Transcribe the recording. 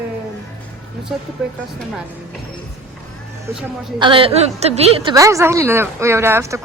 Ну, це типу якраз на мене, мені здається. Хоча може і Але ну, тебе я взагалі не уявляю в такому.